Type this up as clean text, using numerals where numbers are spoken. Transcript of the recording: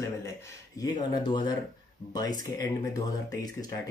Level है। ये गाना 2022 के एंड में, 2023 के स्टार्टिंग।